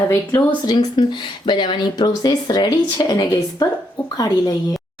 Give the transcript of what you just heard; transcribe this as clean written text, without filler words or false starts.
Weight loss drinks બનાવવાની process ready છે. એને ગેસ પર ઉકાળી લઈએ.